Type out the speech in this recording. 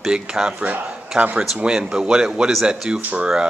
Big conference win, but what does that do for